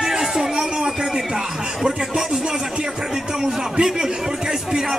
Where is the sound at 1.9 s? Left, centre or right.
Centre.